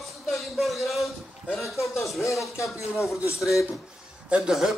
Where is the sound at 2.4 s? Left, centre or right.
Left.